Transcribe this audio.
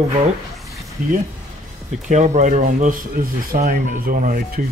Volt here. The calibrator on this is the same as on a